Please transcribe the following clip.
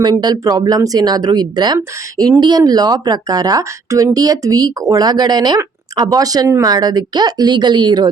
Mental problems ಏನಾದರೂ ಇದ್ದರೆ, Indian law ಪ್ರಕಾರ 20th weak ಒಳಗಡೆನೆ ಅಬಾರ್ಷನ್ ಮಾಡೋದಕ್ಕೆ ಲೀಗಲಿ ಇರೋದು.